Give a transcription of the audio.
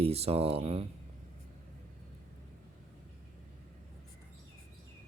42